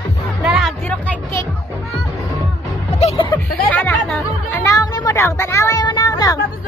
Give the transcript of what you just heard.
Dara, zero kay cake. Ana, no. Anawang ni mo dong, tanaway mo naong dong.